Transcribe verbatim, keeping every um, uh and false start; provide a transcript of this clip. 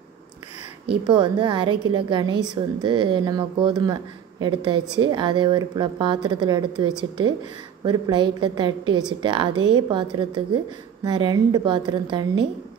இப்போ வந்து அரை கிலோ கணேஷ் வந்து நம்ம கோதுமை எடுத்தாச்சு. அதை ஒரு பாத்திரத்தில் எடுத்து வச்சுட்டு ஒரு பிளேட்டில் தட்டி வச்சுட்டு அதே பாத்திரத்துக்கு நான் ரெண்டு பாத்திரம் தண்ணி.